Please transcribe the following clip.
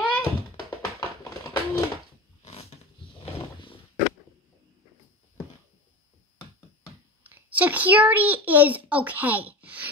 Security is okay.